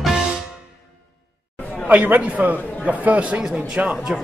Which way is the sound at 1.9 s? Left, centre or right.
Right.